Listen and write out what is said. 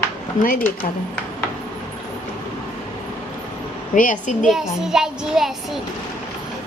નહીં દેખાતા. વેસી જ દેખાય. વેસી જાય જી વેસી.